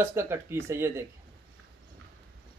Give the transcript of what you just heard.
का cut piece है, ये देखें।